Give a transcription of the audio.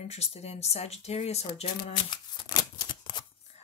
Interested in Sagittarius or Gemini.